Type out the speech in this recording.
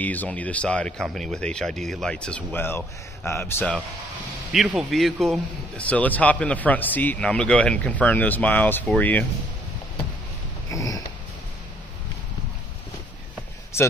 On either side, accompanied with HID lights as well. So beautiful vehicle. So let's hop in the front seat and I'm gonna go ahead and confirm those miles for you. So